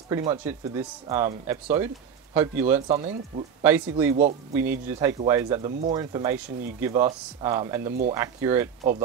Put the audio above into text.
Pretty much it for this episode. Hope you learned something. Basically, what we need you to take away is that the more information you give us and the more accurate of the